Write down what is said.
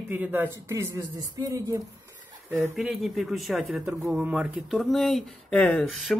Передачи, три звезды спереди. Передний переключатель торговой марки Tourney.